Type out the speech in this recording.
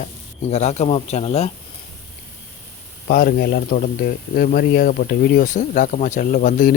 எங்கள் ராக்கம்மா சேனலை பாருங்கள் எல்லோரும் தொடர்ந்து. இதே மாதிரி ஏகப்பட்ட வீடியோஸு ராக்கம்மா சேனலில் வந்துக்கினே.